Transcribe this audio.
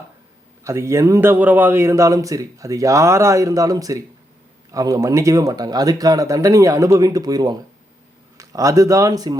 அது எந்த உறவாக இருந்தாலும் சரி, அது யாராக இருந்தாலும் சரி, அவங்க மன்னிக்கவே மாட்டாங்க. அதுக்கான தண்டனையை அனுபவின்ட்டு போயிடுவாங்க. அதுதான் சிம்ம.